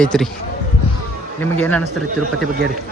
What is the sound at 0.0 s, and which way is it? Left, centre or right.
Speech, centre.